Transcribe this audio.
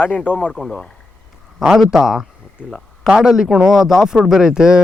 ಗಾಡಿನ ಟೋ ಮಾಡ್ಕೊಂಡು. ಆಗುತ್ತಾ? ಗೊತ್ತಿಲ್ಲ. ಕಾಡಲ್ಲಿ ಕಣೋ, ಅದು ಆಫ್ ರೋಡ್ ಬೇರೆ ಐತೆ.